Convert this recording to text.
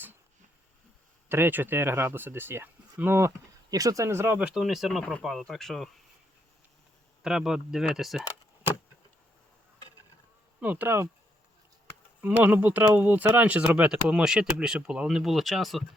3-4 градуси десь є. Ну, якщо це не зробиш, то вони все одно пропадуть. Так що треба дивитися. Ну, треба. Можна було, треба було це раніше зробити, коли може ще тепліше було, але не було часу.